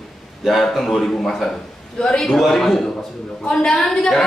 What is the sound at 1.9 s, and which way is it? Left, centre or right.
Speech, centre.